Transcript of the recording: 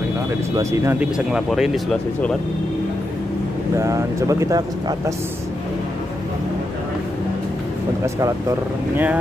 Ada di sebelah sini, nanti bisa ngelaporin di sebelah sini sobat. Dan coba kita ke atas. Untuk eskalatornya.